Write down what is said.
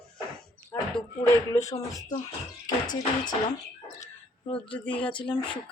আর দুপুরে এগুলো সমস্ত কেচে দিয়েছিলাম, রোদ্রে দিয়ে গেছিলাম।